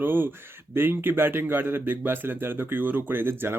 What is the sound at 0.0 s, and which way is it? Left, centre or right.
A man's voice, right.